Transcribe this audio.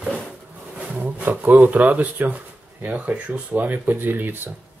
Вот такой вот радостью я хочу с вами поделиться.